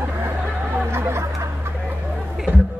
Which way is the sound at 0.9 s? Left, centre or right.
Right.